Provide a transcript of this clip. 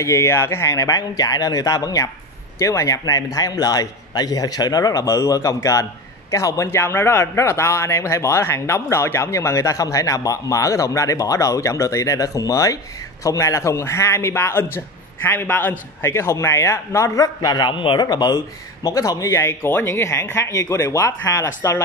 Vì cái hàng này bán cũng chạy nên người ta vẫn nhập, chứ mà nhập này mình thấy không lời, tại vì thật sự nó rất là bự và cồng kềnh. Cái thùng bên trong nó rất là to, anh em có thể bỏ hàng đống đồ trọng, nhưng mà người ta không thể nào mở cái thùng ra để bỏ đồ của trọng được, tại đây là thùng mới. Thùng này là thùng 23 inch, 23 inch thì cái thùng này á nó rất là rộng và rất là bự. Một cái thùng như vậy của những cái hãng khác như của DeWalt hay là Stanley.